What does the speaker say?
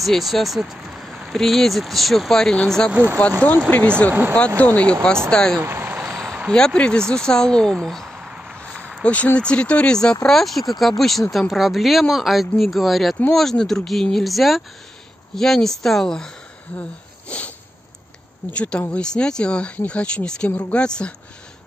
Здесь сейчас вот приедет еще парень, он забыл поддон привезет, на поддон ее поставим. Я привезу солому. В общем, на территории заправки, как обычно, там проблема. Одни говорят можно, другие нельзя. Я не стала ничего там выяснять, я не хочу ни с кем ругаться.